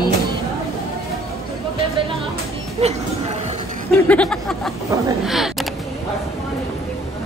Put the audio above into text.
Mabebe lang ako dito.